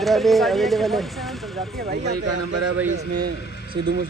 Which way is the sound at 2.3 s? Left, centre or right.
Right.